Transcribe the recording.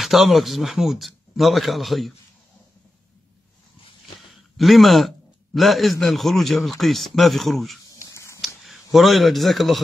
تحت أمرك أستاذ محمود، نراك على خير. لما لا إذن الخروج يا بلقيس؟ ما في خروج. هريرة جزاك الله خير.